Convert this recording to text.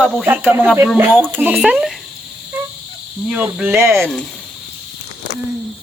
Mabuhi ka mga brumoki. Buksan. New blend.